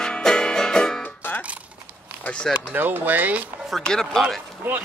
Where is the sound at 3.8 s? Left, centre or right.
Centre.